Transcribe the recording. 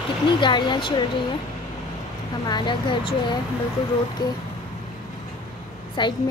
कितनी गाड़ियाँ चल रही हैं। हमारा घर जो है बिल्कुल रोड के साइड में।